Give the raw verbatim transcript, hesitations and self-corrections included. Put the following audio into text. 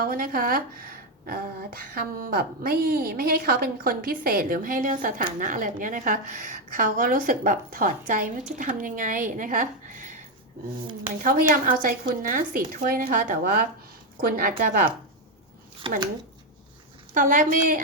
นะคะ ทำแบบไม่ไม่ให้เขาเป็นคนพิเศษหรือไม่ให้เลื่อนสถานะอะไรแบบนี้นะคะ เขาก็รู้สึกแบบถอดใจไม่รู้จะทำยังไงนะคะ เหมือนเขาพยายามเอาใจคุณนะสี่ถ้วยนะคะ แต่ว่าคุณอาจจะแบบ เหมือน ตอนแรกไม่